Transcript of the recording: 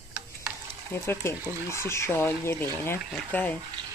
Nel frattempo gli si scioglie bene, ok?